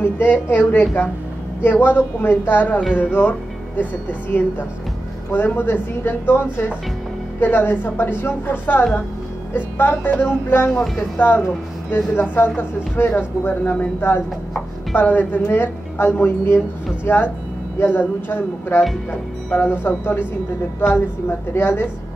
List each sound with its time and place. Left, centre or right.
0.0 s speech: left